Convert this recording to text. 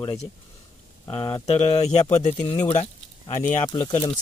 निवडायचे. तर ह्या पद्धतीने निवडा आणि आपलं कलम.